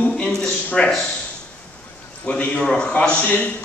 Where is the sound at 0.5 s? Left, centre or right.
Left.